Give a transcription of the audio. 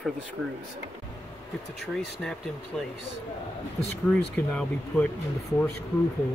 For the screws. With the tray snapped in place, the screws can now be put in the four screw holes.